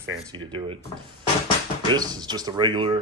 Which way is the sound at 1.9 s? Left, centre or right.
Centre.